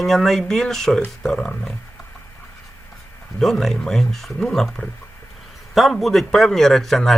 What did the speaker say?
Найбільшої сторони до найменшої. Ну, наприклад. Там будуть певні раціональні.